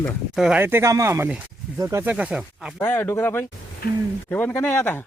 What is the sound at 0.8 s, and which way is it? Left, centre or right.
Speech, right.